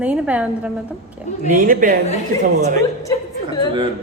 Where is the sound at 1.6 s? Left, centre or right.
Right.